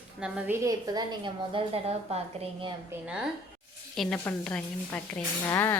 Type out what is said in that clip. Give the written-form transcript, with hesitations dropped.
நம்ம வீடியோ இப்போ தான் நீங்கள் முதல் தடவை பார்க்குறீங்க அப்படின்னா என்ன பண்ணுறாங்கன்னு பார்க்குறீங்களா?